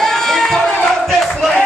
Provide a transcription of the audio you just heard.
He's talking about this land.